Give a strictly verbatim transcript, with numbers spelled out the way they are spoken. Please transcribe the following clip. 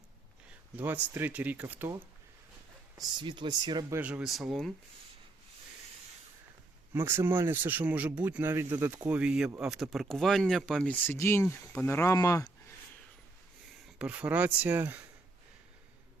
двадцять третій рік авто. Світло-сіро-бежевий салон. Максимальне все, що може бути, навіть додаткові є автопаркування, пам'ять сидінь, панорама, перфорація.